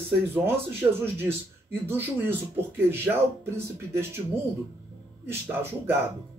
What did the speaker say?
16:11, Jesus diz: e do juízo, porque já o príncipe deste mundo está julgado.